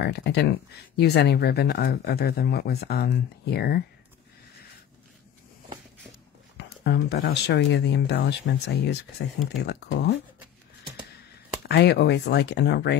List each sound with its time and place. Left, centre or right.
0.0 s speech: left
6.8 s speech: left
11.6 s speech: left